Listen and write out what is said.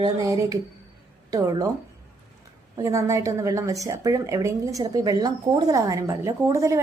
നേരെ കിട്ടുള്ളൂ. ഓക്കെ, നന്നായിട്ടൊന്ന് വെള്ളം വെച്ച്, അപ്പോഴും എവിടെയെങ്കിലും ചിലപ്പോൾ ഈ വെള്ളം കൂടുതലാകാനും പാടില്ല. കൂടുതൽ.